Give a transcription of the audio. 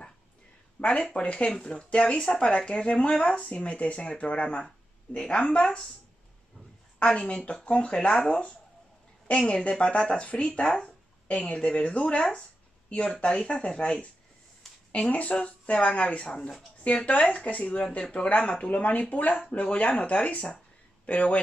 ¿Vale? Por ejemplo, te avisa para que remuevas si metes en el programa de gambas, alimentos congelados, en el de patatas fritas, en el de verduras y hortalizas de raíz. En esos te van avisando. Cierto es que si durante el programa tú lo manipulas, luego ya no te avisa. Pero bueno.